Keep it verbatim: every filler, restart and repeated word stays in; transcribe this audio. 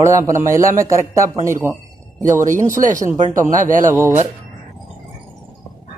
அவ்வளோதான். இப்போ நம்ம எல்லாமே கரெக்டாக பண்ணியிருக்கோம். இதை ஒரு இன்சுலேஷன் பண்ணிட்டோம்னா வேலை ஓவர்.